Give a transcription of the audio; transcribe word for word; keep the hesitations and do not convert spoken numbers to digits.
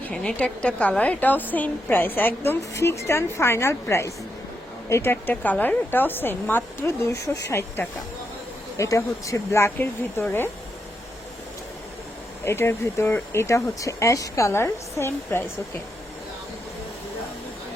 এটা একটা কালার, এটাও সেম প্রাইস, একদম fixed and final price. এটা একটা কালার, এটাও সেম, মাত্র দুশো ষাট টাকা। এটা হচ্ছে ব্ল্যাকের ভিতরে, এটার ভিতর এটা হচ্ছে ash colour, same price, okay.